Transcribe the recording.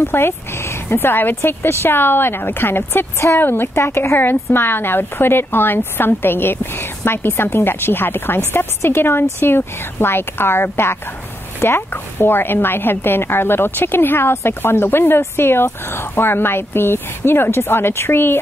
Place. And so I would take the shell and I would kind of tiptoe and look back at her and smile, and I would put it on something. It might be something that she had to climb steps to get onto, like our back deck, or it might have been our little chicken house, like on the windowsill, or it might be, you know, just on a tree.